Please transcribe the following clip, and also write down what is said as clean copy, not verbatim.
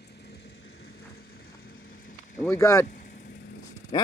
And we got